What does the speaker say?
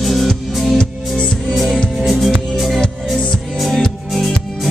Say it and mean it, say you mean.